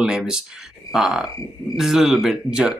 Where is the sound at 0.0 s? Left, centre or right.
Centre.